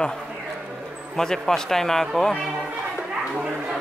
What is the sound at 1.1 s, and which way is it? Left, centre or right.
Speech, centre.